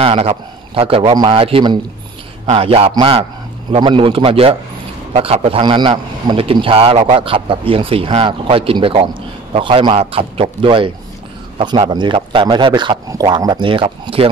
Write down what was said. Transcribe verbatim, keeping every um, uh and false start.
นะครับถ้าเกิดว่าไม้ที่มัน อ่าหยาบมากแล้วมันนูนขึ้นมาเยอะถ้าขัดไปทางนั้นนะมันจะกินช้าเราก็ขัดแบบเอียงสี่ห้าค่อยๆกินไปก่อนแล้วค่อยมาขัดจบด้วย ลักษณะแบบนี้ครับแต่ไม่ใช่ไปขัดขวางแบบนี้ครับเครื่อง